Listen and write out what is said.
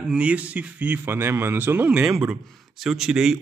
Nesse FIFA, né, manos? Eu não lembro se eu tirei.